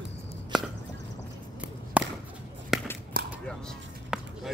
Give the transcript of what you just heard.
Yes.